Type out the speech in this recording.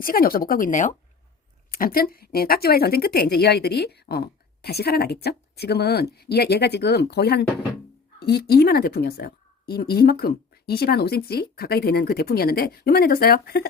시간이 없어 못 가고 있네요. 아무튼 예, 깍지와의 전쟁 끝에 이제 이 아이들이 다시 살아나겠죠. 지금은 얘가 지금 거의 한 이만한 대품이었어요. 이만큼 20 한 5cm 가까이 되는 그 대품이었는데 요만해졌어요.